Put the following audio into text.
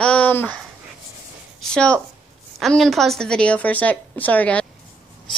So I'm gonna pause the video for a sec. Sorry guys.